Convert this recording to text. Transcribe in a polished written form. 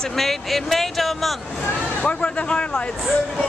It made our month. What were the highlights?